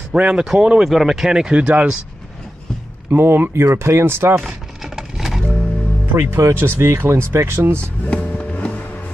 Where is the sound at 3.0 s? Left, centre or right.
Right.